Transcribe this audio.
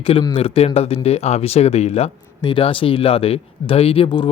ഒരിക്കലും നിർത്തേണ്ടതിന്റെ ആവശ്യകതയില്ല. നിരാശയില്ലാതെ ധൈര്യപൂർവ്വം.